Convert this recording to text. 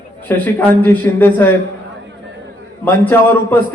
शशिकांतजी शिंदे साहेब, मंचावर उपस्थित.